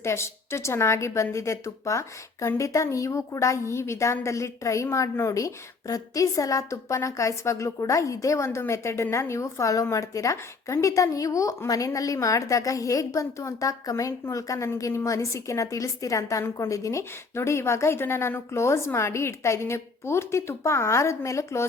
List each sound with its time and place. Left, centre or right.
0.0 s a woman's voice: left